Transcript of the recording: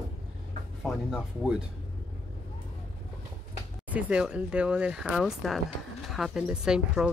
Find enough wood. This is the other house that happened the same problem.